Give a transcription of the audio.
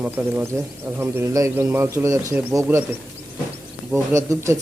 আপনাদের মাঝে। আলহামদুলিল্লাহ, এগুলো মাল চলে যাচ্ছে বগুড়াতে, বগুড়া।